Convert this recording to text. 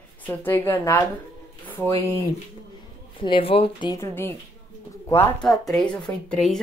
Se eu tô enganado, levou o título de 4-3 ou foi 3.